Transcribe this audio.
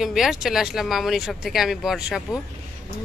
বিয়ার চলে আসলাম মামনি শপ থেকে, আমি বর্ষাপু।